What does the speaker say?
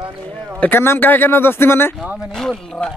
एकर नाम का है ना दोस्ती मने? नाम नहीं बोल रहा।